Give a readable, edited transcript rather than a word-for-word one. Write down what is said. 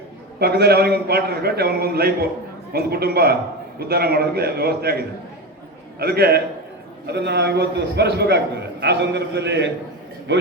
ಪಕ್ಕದಲ್ಲಿ ಅವನಿಗೆ ಒಂದು ಕ್ವಾರ್ಟರ್ ಕಟ್ಟಿ ಅವನಿಗೊಂದು ಲೈಫು, ಒಂದು ಕುಟುಂಬ ಉದ್ಧಾರ ಮಾಡೋದಕ್ಕೆ ವ್ಯವಸ್ಥೆ ಆಗಿದೆ. ಅದಕ್ಕೆ ಅದನ್ನು ನಾವು ಇವತ್ತು ಸ್ಮರಿಸಬೇಕಾಗ್ತದೆ. ಆ ಸಂದರ್ಭದಲ್ಲಿ.